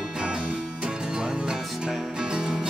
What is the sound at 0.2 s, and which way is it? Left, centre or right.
Music, right.